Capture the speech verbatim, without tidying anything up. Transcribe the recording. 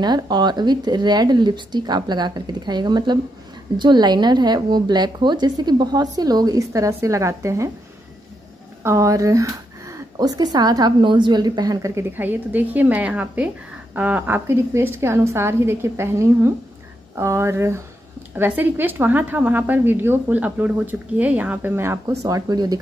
और with red lipstick आप लगा करके दिखाइएगा। मतलब जो लाइनर है वो ब्लैक हो, जैसे कि बहुत से लोग इस तरह से लगाते हैं, और उसके साथ आप नोज़ ज्वेलरी पहन करके दिखाइए। तो देखिए मैं यहाँ पे आपके रिक्वेस्ट के अनुसार ही देखिए पहनी हूँ, और वैसे रिक्वेस्ट वहाँ था, वहाँ पर video full upload हो चुकी है। यहाँ पे मैं आपको शॉर्ट वीडियो दिखा।